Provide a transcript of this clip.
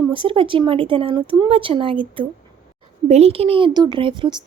ಮೊಸರು ಬಜ್ಜಿ ಮಾಡಿದ್ದೆ ನಾನು, ತುಂಬ ಚೆನ್ನಾಗಿತ್ತು. ಬೆಳಿಗ್ಗೆನೇ ಎದ್ದು ಡ್ರೈ ಫ್ರೂಟ್ಸ್.